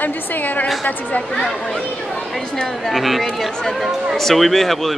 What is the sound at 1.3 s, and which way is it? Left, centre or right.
Speech, centre.